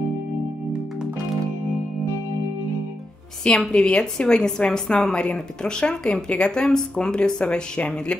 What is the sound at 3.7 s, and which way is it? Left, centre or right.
Speech, centre.